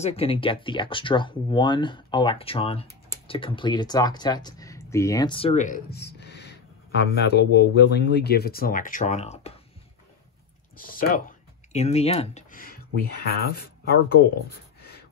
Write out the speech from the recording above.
Is it going to get the extra one electron to complete its octet? The answer is a metal will willingly give its electron up. So, in the end, we have our gold.